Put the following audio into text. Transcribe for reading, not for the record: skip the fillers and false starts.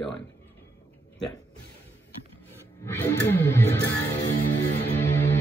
Going. Yeah.